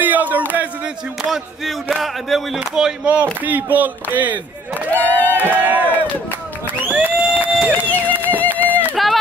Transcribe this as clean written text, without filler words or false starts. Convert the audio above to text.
Of the residents who want to do that, and then we'll invite more people in. Bravo!